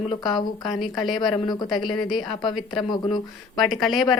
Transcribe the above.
కావు, కాని కళేబరమునకు తగిలినది అపవిత్రమగును. వాటి కళేబర.